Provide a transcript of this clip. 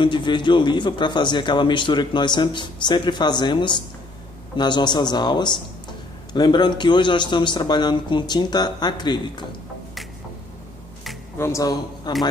De verde oliva para fazer aquela mistura que nós sempre, sempre fazemos nas nossas aulas. Lembrando que hoje nós estamos trabalhando com tinta acrílica. Vamos a mais.